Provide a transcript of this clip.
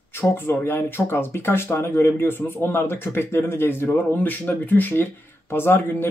Çok zor. Yani çok az. Birkaç tane görebiliyorsunuz. Onlar da köpeklerini gezdiriyorlar. Onun dışında bütün şehir pazar günleri.